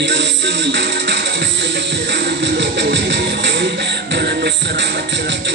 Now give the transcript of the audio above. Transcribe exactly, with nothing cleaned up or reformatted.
You see me.